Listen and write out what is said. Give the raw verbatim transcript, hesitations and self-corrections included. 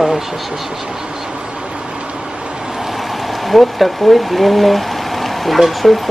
Сейчас, сейчас, сейчас, сейчас. Вот такой длинный и большой.